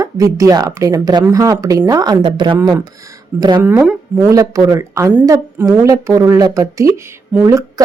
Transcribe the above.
வித்யா அப்படின்னு. பிரம்மா அப்படின்னா அந்த பிரம்மம், பிரம்மம் மூலப்பொருள். அந்த மூலப்பொருளை பத்தி முழுக்க.